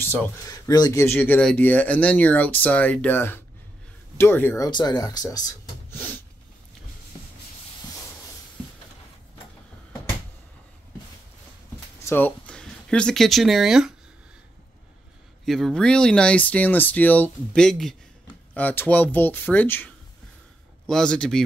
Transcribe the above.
So really gives you a good idea. And then your outside door here, outside access. So here's the kitchen area. You have a really nice stainless steel, big 12-volt fridge. Allows it to be